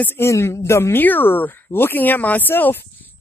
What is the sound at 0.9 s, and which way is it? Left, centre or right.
Speech, left.